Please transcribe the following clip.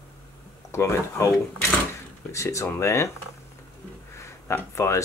Grommet hole which sits on there. That fires.